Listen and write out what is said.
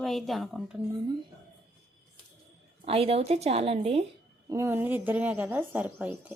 అయిద్ది అనుకుంటున్నాను. 5 అవుతే చాలండి, మేము ఉన్నది ఇద్దరమే కదా, సరిపోయిద్ది.